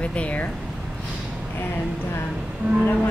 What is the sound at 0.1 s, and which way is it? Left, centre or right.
Speech, left.